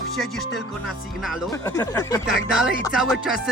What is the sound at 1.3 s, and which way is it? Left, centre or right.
Speech, centre.